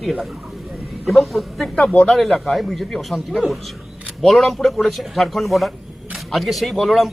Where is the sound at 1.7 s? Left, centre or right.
Left.